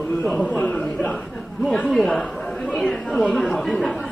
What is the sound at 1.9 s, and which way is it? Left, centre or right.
Speech, centre.